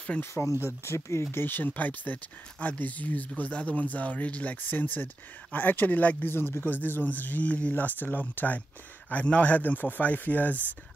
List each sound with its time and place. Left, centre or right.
0.2 s speech: left
1.2 s speech: left